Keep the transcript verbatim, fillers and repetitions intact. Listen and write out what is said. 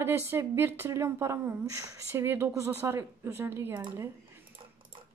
Neredeyse bir trilyon param olmuş. Seviye dokuz hasar özelliği geldi.